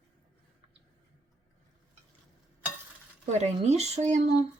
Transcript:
Перемішуємо.